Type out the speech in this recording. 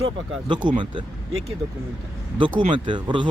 Що показує? Документи. Які документи? Документи в.